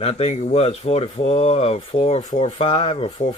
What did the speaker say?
I think it was 44 or 445 or 4.